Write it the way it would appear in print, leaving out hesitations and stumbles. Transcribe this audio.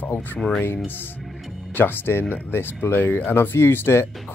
Ultramarines just in this blue, and I've used it